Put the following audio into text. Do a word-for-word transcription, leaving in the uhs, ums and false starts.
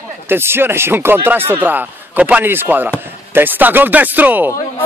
Attenzione, c'è un contrasto tra compagni di squadra. Testa col destro!